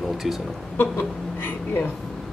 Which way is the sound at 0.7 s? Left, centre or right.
Left.